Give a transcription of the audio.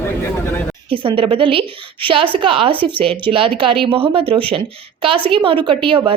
ಈ ಸಂದರ್ಭದಲ್ಲಿ ಶಾಸಕ ಆಸಿಫ್ ಸೇಠ್, ಜಿಲ್ಲಾಧಿಕಾರಿ ಮೊಹಮ್ಮದ್ ರೋಷನ್, ಖಾಸಗಿ ಮಾರುಕಟ್ಟೆಯ.